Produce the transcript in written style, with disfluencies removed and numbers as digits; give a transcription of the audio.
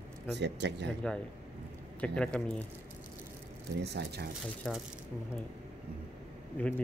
เสียบแจ็คใหญ่ แจ็คใหญ่แจ็คเล็กก็มี ตัวนี้สายชาร์จ สายชาร์จมาให้ USB.